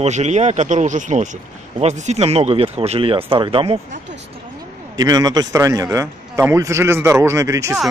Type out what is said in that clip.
Жилья, которое уже сносят. У вас действительно много ветхого жилья, старых домов? На той стороне много. Именно на той стороне, да? Да. Там улица Железнодорожная перечислена.